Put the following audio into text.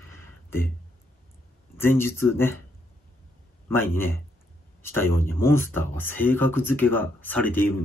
で、前述ね、前にね、したようにモンスターは性格付けがされている。